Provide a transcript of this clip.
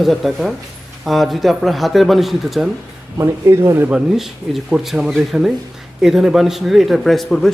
হাজার টাকা। আর যদি আপনারা হাতের বার্নিশ নিতে চান, মানে এই ধরনের বার্নিশ এই যে করছে আমাদের এখানে, এই ধরনের বার্নিশ নিলে এটার প্রাইস পড়বে।